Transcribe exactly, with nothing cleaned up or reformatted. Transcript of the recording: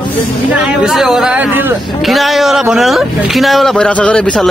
यसै हो रहा है दिल। किन आयो होला भनेर, किन आयो होला भइरहेको छ गरे विशाललाई।